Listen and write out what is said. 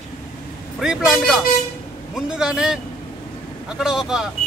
pre ప్లాన్డ్గా ముందుగానే అక్కడ ఒక